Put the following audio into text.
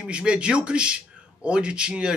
Times medíocres, onde tinha